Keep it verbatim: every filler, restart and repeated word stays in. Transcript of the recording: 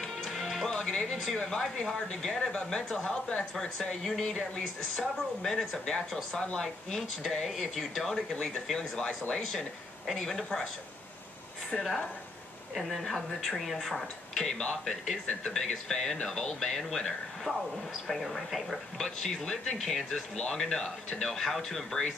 Well, good evening to you. It might be hard to get it, but mental health experts say you need at least several minutes of natural sunlight each day. If you don't, it can lead to feelings of isolation and even depression. Sit up and then hug the tree in front. Kay Moffitt isn't the biggest fan of Old Man Winter. Fall and spring are my favorite. But she's lived in Kansas long enough to know how to embrace